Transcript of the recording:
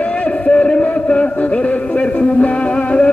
Eres hermosa, eres perfumada.